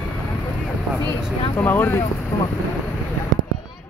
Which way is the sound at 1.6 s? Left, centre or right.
Left.